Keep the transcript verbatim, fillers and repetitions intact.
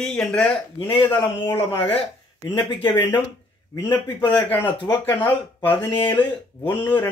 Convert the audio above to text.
என்ற இணையதளம் மூலமாக விண்ணப்பிக்க வேண்டும். விண்ணப்பிப்பதற்கான துவக்க நாள் பதினேழு ஒன்று.